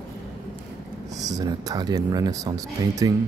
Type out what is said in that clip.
This is an Italian Renaissance painting.